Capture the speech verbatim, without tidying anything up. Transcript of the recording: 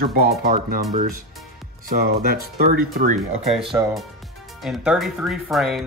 Are ballpark numbers. So that's thirty-three. Okay, so in thirty-three frames,